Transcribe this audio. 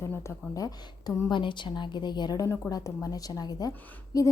ತಗೊಂಡೆ. ತುಂಬಾ ಚೆನ್ನಾಗಿದೆ, ಎರಡೂ ಕೂಡ ತುಂಬಾ ಚೆನ್ನಾಗಿದೆ. ಇದು.